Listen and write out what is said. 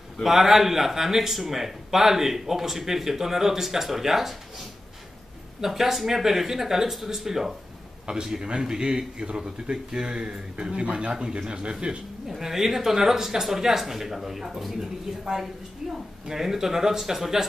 Παράλληλα θα ανοίξουμε πάλι όπως υπήρχε το νερό της Καστοριάς, να πιάσει μια περιοχή να καλύψει το Δισπηλιό. Από τη συγκεκριμένη πηγή υδροδοτείται και η περιοχή Μανιάκων και Νέας Λεύκης. Ναι, είναι το νερό της Καστοριάς με λίγα λόγια. Από αυτή την πηγή θα πάρει και το Δισπηλιό. Ναι, είναι το νερό της Καστοριάς.